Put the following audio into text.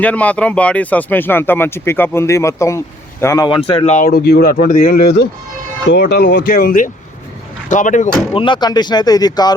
Engine మాత్రం body suspension అంతా మంచి పికప్ ఉంది. మొత్తం ఏమన్నా వన్ సైడ్ లావుడు గీవుడు అటువంటిది ఏం లేదు, టోటల్ ఓకే ఉంది. కాబట్టి మీకు ఉన్న కండిషన్ అయితే ఇది కారు.